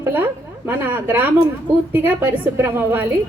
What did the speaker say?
మన గ్రామం పూర్తిగా పరిశుభ్రం అవ్వాలి.